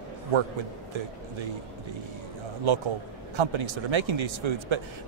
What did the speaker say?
Work with the local companies that are making these foods. But